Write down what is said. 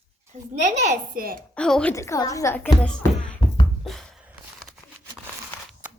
Kız neresi? Orada kaldı arkadaşlar.